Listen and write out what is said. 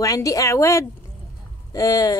وعندي اعواد.